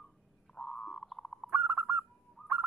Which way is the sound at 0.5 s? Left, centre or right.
Centre.